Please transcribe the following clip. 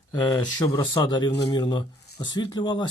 Щоб розсада рівномірно освітлювалася.